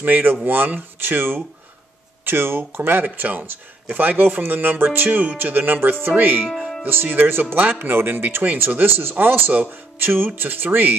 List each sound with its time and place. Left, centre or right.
0.0 s speech: right
5.8 s speech: right
6.4 s speech: centre
7.1 s speech: right
9.5 s speech: right